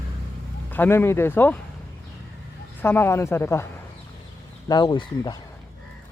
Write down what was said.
감염이 돼서 사망하는 사례가 나오고 있습니다.